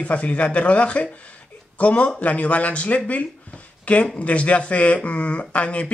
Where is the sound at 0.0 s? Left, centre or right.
Left.